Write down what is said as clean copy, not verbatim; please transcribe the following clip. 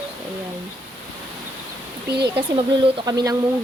So, ayan. Pili kasi magluluto kami ng munggo.